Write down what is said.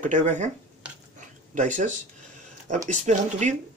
कटे हुए हैं डाइसेस। अब इस पे हम थोड़ी